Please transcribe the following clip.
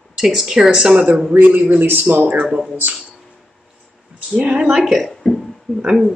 Takes care of some of the really, really small air bubbles. Yeah, I like it. I'm